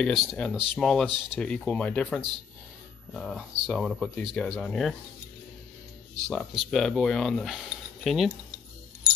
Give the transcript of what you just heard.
Biggest and the smallest to equal my difference. So I'm going to put these guys on here. Slap this bad boy on the pinion.